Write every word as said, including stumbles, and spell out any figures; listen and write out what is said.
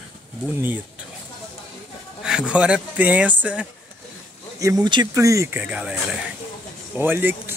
Bonito. Agora pensa e multiplica, galera. Olha que